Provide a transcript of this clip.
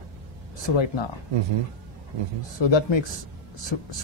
So right now. So that makes.